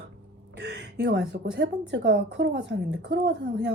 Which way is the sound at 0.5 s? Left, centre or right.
Right.